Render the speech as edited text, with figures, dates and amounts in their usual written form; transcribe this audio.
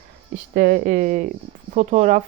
İşte fotoğraf.